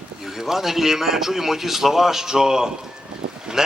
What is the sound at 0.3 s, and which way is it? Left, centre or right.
A man's voice, centre.